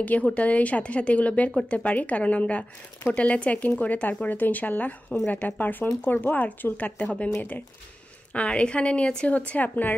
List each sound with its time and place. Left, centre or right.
0.0 s speech: left
8.3 s speech: centre